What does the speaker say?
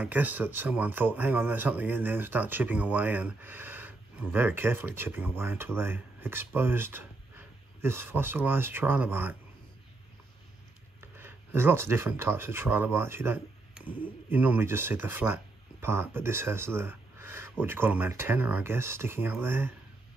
I guess that someone thought, hang on, there's something in there, and start chipping away, and very carefully chipping away until they exposed this fossilised trilobite. There's lots of different types of trilobites. You normally just see the flat part, but this has the, what would you call them, antenna, I guess, sticking up there.